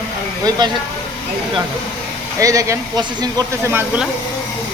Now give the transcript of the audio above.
ওই পাশে এই দেখেন প্রসেসিং করতেছে মাছগুলা।